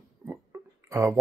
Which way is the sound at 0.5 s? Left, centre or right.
Right.